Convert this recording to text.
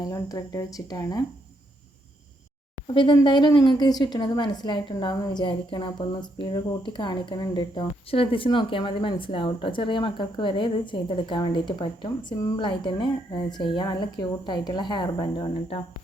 Nylon thread വെച്ചിട്ടാണ്. അപ്പോൾ ഇതെന്തായാലും നിങ്ങൾക്ക് ചുറ്റണത് മനസ്സിലായിട്ടുണ്ടാവുമെന്ന് വിചാരിക്കണം. അപ്പോൾ ഒന്ന് സ്പീഡ് കൂട്ടി കാണിക്കണുണ്ട് കേട്ടോ. ശ്രദ്ധിച്ച് നോക്കിയാൽ മതി, മനസ്സിലാവും കേട്ടോ. ചെറിയ മക്കൾക്ക് വരെ ഇത് ചെയ്തെടുക്കാൻ വേണ്ടിയിട്ട് പറ്റും. സിമ്പിളായിട്ട് തന്നെ ചെയ്യാം. നല്ല ക്യൂട്ടായിട്ടുള്ള ഹെയർ ബാൻഡാണ് കേട്ടോ.